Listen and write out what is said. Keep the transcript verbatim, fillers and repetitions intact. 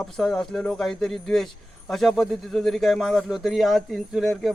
आपसात असलेलो काहीतरी द्वेष अशा पद्धतीचो जरी काही माग असलो तरी आज चिंचोली.